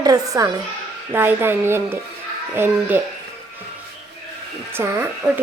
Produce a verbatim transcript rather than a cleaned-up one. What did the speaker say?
ഡ്രസ്സാണ്. ഇതാ ഇത് അനിയന്റെ, എന്റെ ചാ.